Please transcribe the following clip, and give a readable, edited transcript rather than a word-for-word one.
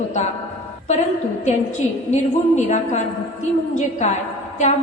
होता. परंतु त्यांची निर्गुण निराकार भक्ती म्हणजे काय? त्या.